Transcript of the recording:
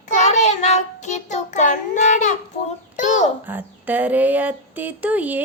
ಕರೆ ನಕ್ಕಿತು ಕನ್ನಡಿ ಪುಟ್ಟು. ಅತ್ತರೆ ಅತ್ತಿತು.